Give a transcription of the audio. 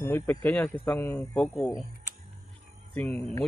Muy pequeñas que están un poco sin.